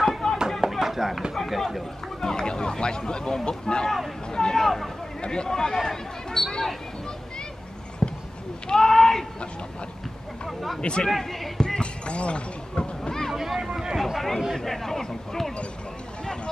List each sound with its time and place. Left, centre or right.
0.2 s a sound: centre
0.7 s chop: centre
1.3 s speech: centre
2.2 s speech: centre
4.6 s speech: centre
5.2 s speech: left; by 6.8 s centre
8.0 s a sound: centre
8.6 s speech: centre
10.8 s speech: left
11.1 s speech: centre
11.8 s speech: left
13.3 s speech: centre
13.6 s speech: centre
13.9 s speech: centre